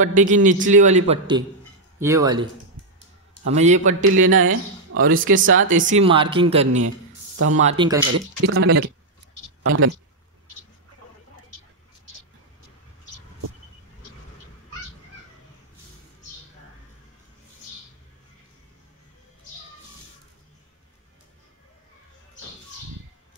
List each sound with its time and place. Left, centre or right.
0.0 s speech: right
3.4 s speech: right
4.0 s speech: right
5.2 s speech: right
8.1 s speech: right